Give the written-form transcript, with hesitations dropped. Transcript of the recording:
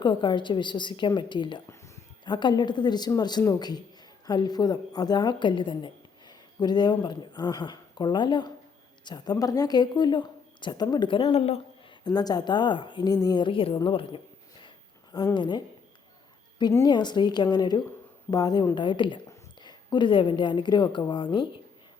ആ കാഴ്ച വിശ്വസിക്കാൻ പറ്റിയില്ല. ആ കല്ലെടുത്ത് തിരിച്ചും മറിച്ചും നോക്കി. അത്ഭുതം, അത് ആ കല്ല് തന്നെ. ഗുരുദേവൻ പറഞ്ഞു, ആഹാ കൊള്ളാലോ, ചാത്തൻ പറഞ്ഞാൽ കേൾക്കുമല്ലോ, ചാത്തൻ മിടുക്കനാണല്ലോ. എന്നാൽ ചാത്താ ഇനി നീ എറിയരുതെന്ന് പറഞ്ഞു. അങ്ങനെ പിന്നെ ആ സ്ത്രീക്ക് അങ്ങനെ ഒരു ബാധ ഉണ്ടായിട്ടില്ല. ഗുരുദേവന്റെ അനുഗ്രഹമൊക്കെ വാങ്ങി.